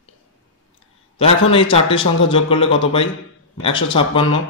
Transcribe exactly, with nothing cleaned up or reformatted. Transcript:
তো এখন এই চারটি সংখ্যা যোগ করলে কত পাই? একশো ছাপ্পান্ন।